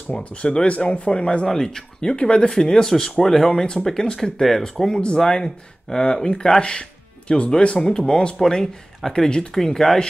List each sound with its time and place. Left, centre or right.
0.1 s speech: left
1.4 s speech: centre
2.5 s speech: centre